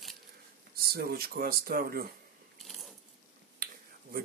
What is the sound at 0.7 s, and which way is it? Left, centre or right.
Speech, right.